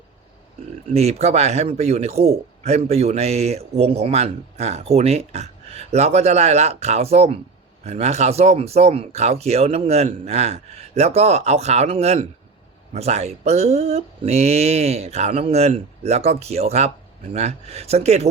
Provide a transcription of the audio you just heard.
หนีบเข้าไปให้มันไปอยู่ในคู่ ให้มันไปอยู่ในวงของมัน คู่นี้ เราก็จะได้ละขาวส้ม เห็นไหมขาวส้ม ส้ม ขาวเขียวน้ำเงิน แล้วก็เอาขาวน้ำเงิน มาใส่ปึ๊บ นี่ ขาวน้ำเงิน แล้วก็เขียวครับ เห็นไหมสังเกตผม